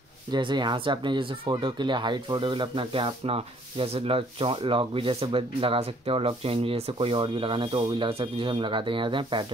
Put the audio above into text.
जैसे यहाँ से अपने जैसे फ़ोटो के लिए हाइट फ़ोटो के लिए अपना क्या अपना जैसे लॉक भी जैसे लगा सकते हो, लॉक चेंज भी जैसे कोई और भी लगाना है तो वो भी लगा सकते हो। जैसे हम लगाते हैं यहाँ पैटर्न।